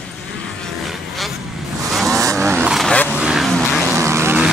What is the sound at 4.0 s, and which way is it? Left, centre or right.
Vehicle, right.